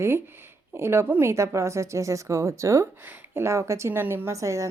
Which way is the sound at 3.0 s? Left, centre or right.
Right.